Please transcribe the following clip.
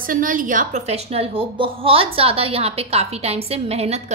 Personal या professional हो, बहुत ज़्यादा यहाँ पे काफ़ी टाइम से मेहनत।